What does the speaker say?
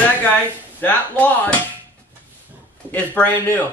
That, guys, that lodge is brand new.